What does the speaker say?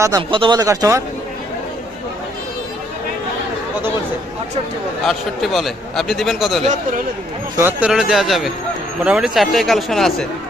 দাম কত বলে কাস্টমার? কত বলছে? 68 বলে। আপনি দিবেন কত হলে? 70 হলে দেওয়া যাবে। মোটামুটি চারটাই কালেকশন আছে।